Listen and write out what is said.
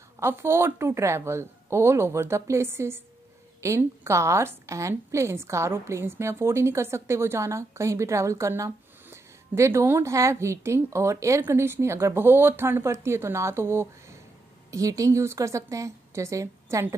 Afford to travel all over the places in cars and planes. Car और planes में afford ही नहीं कर सकते वो जाना, कहीं भी ट्रैवल करना। They don't have heating और एयर कंडीशनिंग। अगर बहुत ठंड पड़ती है तो ना तो वो हीटिंग यूज कर सकते हैं, जैसे सेंट्रल।